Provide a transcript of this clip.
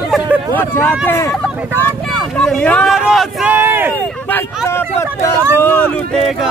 वो चाहते हैं यारों से पत्ता पत्ता बोल उठेगा।